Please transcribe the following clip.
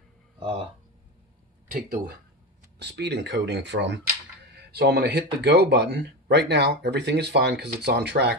take the speed encoding from. So I'm going to hit the go button. Right now, everything is fine because it's on track.